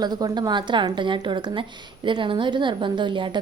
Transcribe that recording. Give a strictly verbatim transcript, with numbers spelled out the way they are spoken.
കൊണ്ട് മാത്രമാണ് കേട്ടോ ഞാൻ ഇട്ട് കൊടുക്കുന്നത്. ഇതിടണമെന്ന് ഒരു നിർബന്ധമില്ല കേട്ടോ.